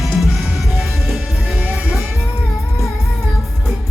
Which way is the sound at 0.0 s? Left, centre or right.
Centre.